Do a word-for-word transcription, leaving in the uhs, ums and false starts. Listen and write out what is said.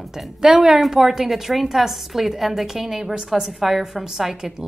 Then we are importing the train test split and the k-neighbors classifier from scikit-learn.